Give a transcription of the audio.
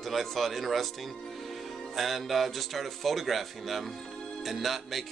That I thought interesting, and just started photographing them and not making